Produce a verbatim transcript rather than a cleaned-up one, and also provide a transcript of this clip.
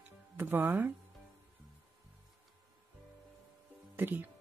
два, три.